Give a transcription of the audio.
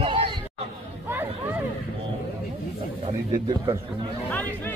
Del personale.